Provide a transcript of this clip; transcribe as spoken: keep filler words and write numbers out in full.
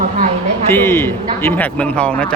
ที่ Impact เมืองทองนะจ๊ะ